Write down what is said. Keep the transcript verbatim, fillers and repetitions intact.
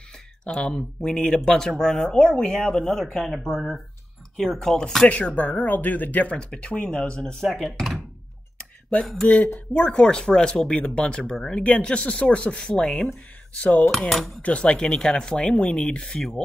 Um, we need a Bunsen burner, or we have another kind of burner here called a Fisher burner. I'll do the difference between those in a second. But the workhorse for us will be the Bunsen burner. And again, just a source of flame. So, and just like any kind of flame, we need fuel.